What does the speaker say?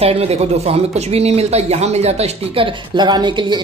Side में देखो दोस्तों हमें कुछ भी नहीं मिलता, यहाँ मिल जाता है स्टिकर लगाने के लिए।